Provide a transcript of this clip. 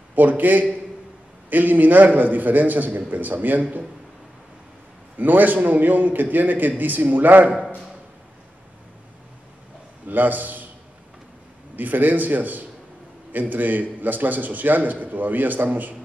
¿Por qué eliminar las diferencias en el pensamiento? No es una unión que tiene que disimular las diferencias entre las clases sociales que todavía estamos.